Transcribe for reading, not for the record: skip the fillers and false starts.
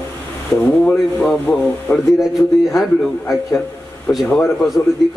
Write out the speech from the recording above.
તો હું વળી અડધી રાત સુધી સાંભળ્યું આખ્યાન. પછી સવારે પાછું ઓલી દીકરી.